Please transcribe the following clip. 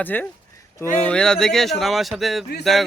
আছে। তো এরা দেখে সোনামার সাথে দেখা।